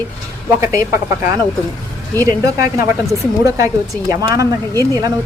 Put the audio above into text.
ఒకటే పకపక నవ్వుతుంది. ఈ రెండో కాకి నవ్వటం చూసి మూడో కాకి వచ్చి యమానందంగా ఏంది ఇలా నవ్వుతుంది?